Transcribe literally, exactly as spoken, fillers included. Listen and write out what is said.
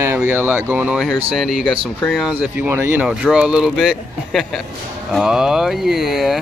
We got a lot going on here. Sandy, you got some crayons if you wanna, you know, draw a little bit. Oh, yeah.